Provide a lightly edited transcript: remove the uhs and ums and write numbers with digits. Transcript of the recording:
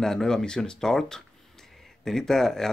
Nueva misión START. Nenita.